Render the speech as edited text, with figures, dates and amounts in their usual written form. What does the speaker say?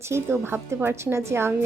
তো ভাবতে পারছি না যে আমি।